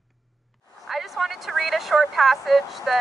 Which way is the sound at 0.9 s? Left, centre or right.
Centre.